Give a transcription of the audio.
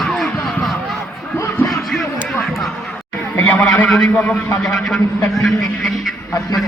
এই আমার আরেক অভিভাবক শাহজাহান কবির স্যার, তিনি আজকে।